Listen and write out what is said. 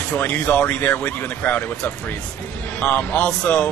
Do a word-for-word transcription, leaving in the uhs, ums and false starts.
Join you. He's already there with you in the crowd. Hey, what's up, Freeze? Um, also.